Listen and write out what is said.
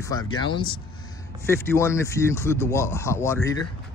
Gallons, 51 if you include the hot water heater.